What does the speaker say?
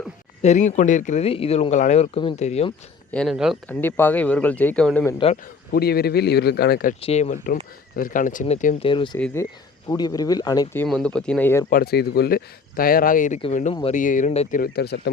நெருங்கி கொண்டிருக்கிறது. இதில் உங்கள் அனைவருக்குமே தெரியும். ஏனென்றால் கண்டிப்பாக இவர்கள் ஜெயிக்க வேண்டும் என்றால் கூடிய விரைவில் இவர்களுக்கான கட்சியை மற்றும் அதற்கான சின்னத்தையும் தேர்வு செய்து கூடிய விரைவில் அனைத்தையும் வந்து பார்த்திங்கன்னா ஏற்பாடு செய்து கொண்டு தயாராக இருக்க வேண்டும் வருகிற 2026 சட்டம்.